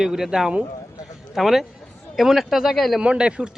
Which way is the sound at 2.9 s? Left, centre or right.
Centre.